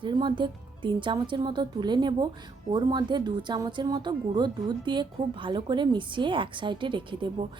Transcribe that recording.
এর মধ্যে 3 চামচের মতো তুলে নেব। ওর মধ্যে 2 চামচের মতো গুঁড়ো দুধ দিয়ে খুব ভালো করে মিশিয়ে এক সাইডে রেখে দেব।